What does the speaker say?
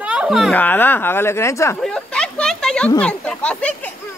Nada, hágale creencia. Usted cuenta, yo cuento. Así que.